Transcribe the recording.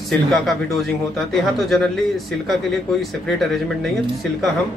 Silica का भी dosing होता है। तो यहाँ तो जनरली सिलिका के लिए कोई सेपरेट अरेंजमेंट नहीं है, तो सिलिका हम।